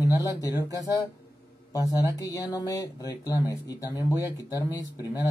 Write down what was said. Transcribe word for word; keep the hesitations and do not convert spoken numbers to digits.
La anterior casa, pasará que ya no me reclames. Y también voy a quitar mis primeras.